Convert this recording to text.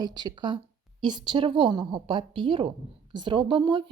Зайчика. Із червоного папіру зробимо.